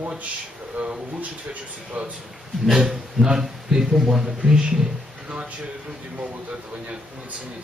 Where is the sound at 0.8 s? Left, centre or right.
Right.